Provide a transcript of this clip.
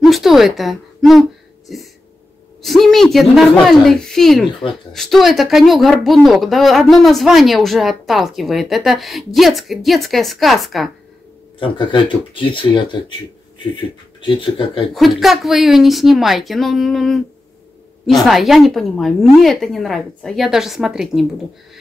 Ну что это? Ну, снимите нормальный фильм. Не хватает. Что это «Конек-горбунок»? Да одно название уже отталкивает. Это детская сказка. Там какая-то птица, я так чуть-чуть птица какая-то. Хоть как вы ее не снимаете, ну, не знаю, я не понимаю. Мне это не нравится. Я даже смотреть не буду.